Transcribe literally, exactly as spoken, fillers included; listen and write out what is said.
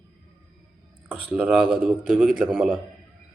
कसला रागात बघतोय बघितलं का मला?